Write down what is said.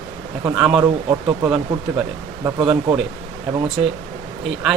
এখন আমারও অর্থ প্রদান করতে পারে বা প্রদান করে। এবং হচ্ছে এই।